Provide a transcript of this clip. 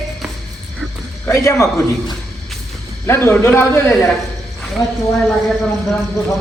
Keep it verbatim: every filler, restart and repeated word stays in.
કઈ છે મકુજી? એટલે દોરડો લાવજો છે જરા. હવે ચોવાય લાગે તો આમ.